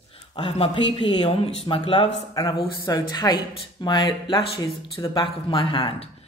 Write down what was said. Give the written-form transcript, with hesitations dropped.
I have my PPE on, which is my gloves, and I've also taped my lashes to the back of my hand.